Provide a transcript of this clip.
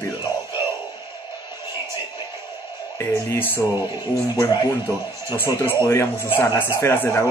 Él hizo un buen punto. Nosotros podríamos usar las esferas de dragón.